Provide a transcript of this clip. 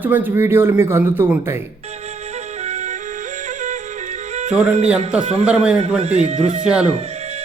మంచి మంచి వీడియోలు మీకు అందుతూ ఉంటాయి. చూడండి ఎంత సుందరమైనటువంటి దృశ్యాలు.